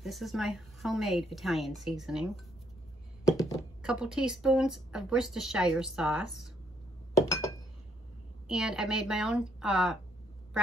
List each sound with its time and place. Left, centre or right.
0.0 s a woman's voice: centre
3.3 s a sound: centre
3.8 s a woman's voice: centre
8.5 s a woman's voice: centre